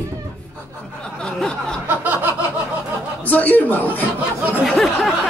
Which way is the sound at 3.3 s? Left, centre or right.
Left.